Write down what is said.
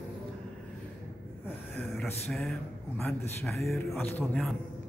رسام ومهندس شهير ألطونيان.